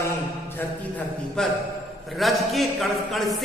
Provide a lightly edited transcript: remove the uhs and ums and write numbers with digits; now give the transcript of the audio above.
झरती धरती पर, रज के कण कण।